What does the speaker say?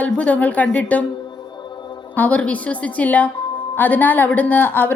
അത്ഭുതങ്ങൾ കണ്ടിട്ടും അവർ വിശ്വസിച്ചില്ല. അതിനാൽ അവിടുന്ന്.